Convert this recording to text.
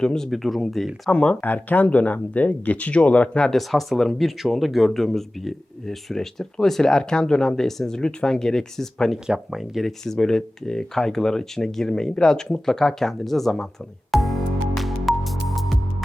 Bir durum değildir. Ama erken dönemde geçici olarak neredeyse hastaların birçoğunda gördüğümüz bir süreçtir. Dolayısıyla erken dönemdeyseniz lütfen gereksiz panik yapmayın. Gereksiz böyle kaygılar içine girmeyin. Birazcık mutlaka kendinize zaman tanıyın.